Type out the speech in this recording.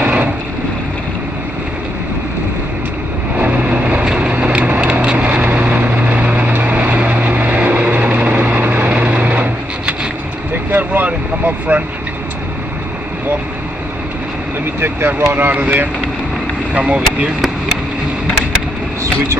Take that rod and come up front. Walk. Let me take that rod out of there. You come over here. Switch.